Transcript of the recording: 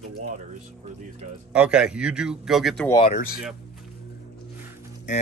The waters for these guys. Okay, you do go get the waters. Yep.